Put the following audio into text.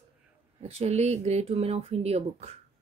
Actually, Great Women of India book.